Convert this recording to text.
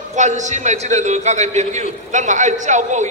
关心的这个劳工的朋友，咱嘛爱照顾。